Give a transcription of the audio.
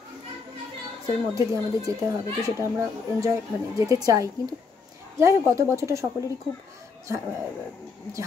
এর মধ্যে দিয়ে আমাদের যেতে হবে, তো সেটা আমরা এনজয় মানে যেতে চাই। কিন্তু যাই হোক, গত বছরটা সকলেরই খুব।